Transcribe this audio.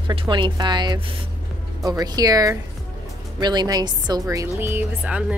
For $25. Over here, really nice silvery leaves on